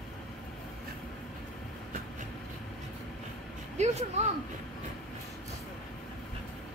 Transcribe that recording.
Do it for Mom.